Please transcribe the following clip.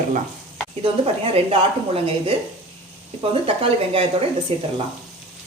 இது வந்து பார்த்திங்கன்னா 2 ஆட்டு மூளைங்க இது. இப்போ வந்து தக்காளி வெங்காயத்தோடு இதை சேர்த்துடலாம்.